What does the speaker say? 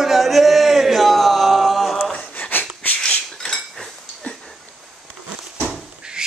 Arena.